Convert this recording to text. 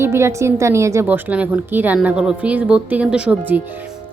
বিরাট চিন্তা নিয়ে যে বসলাম এখন কি রান্না করবো। ফ্রিজ ভর্তি কিন্তু সবজি।